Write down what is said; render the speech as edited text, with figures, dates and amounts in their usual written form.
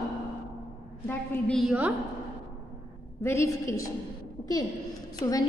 That will be your verification. Okay, so when